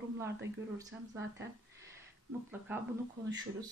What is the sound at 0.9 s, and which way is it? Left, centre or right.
Speech, centre.